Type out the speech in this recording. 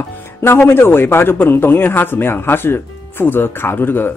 那后面这个尾巴就不能动，因为它怎么样？它是负责卡住这个。